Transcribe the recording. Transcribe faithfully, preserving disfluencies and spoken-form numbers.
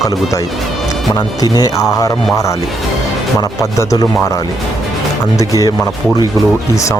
కలుగుతాయి. మనం తినే ఆహారం మారాలి, మన పద్ధతులు మారాలి. అందుకే మన పూర్వీకులు ఈ.